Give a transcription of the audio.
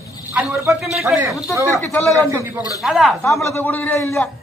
அது ஒரு பக்கம் இருக்கு. யுத்தத்திற்கு செல்ல வேண்டும். தாம்பளத்தை கொடுக்கிறே இல்லையா?